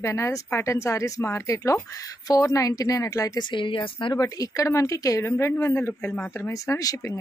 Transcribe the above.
Banaras pattern saris మార్కెట్లో 499 అట్లయితే sale చేస్తున్నారు. బట్ ఇక్కడ మనకి కేవలం 200 రూపాయలు మాత్రమే ఇస్తున్నారు. షిప్పింగ్.